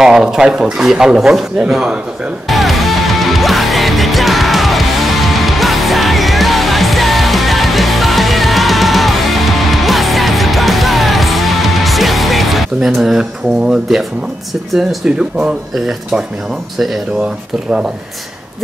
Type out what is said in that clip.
Har tripod i alle hold. Vil du ha en kaffe, eller? Da vi er på D-format sitt studio, og rett bak meg her nå så er da Drabant.